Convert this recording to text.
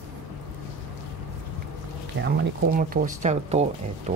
で、あんまりコーム通しちゃうと、